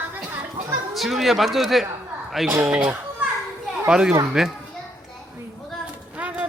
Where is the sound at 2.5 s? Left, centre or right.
Right.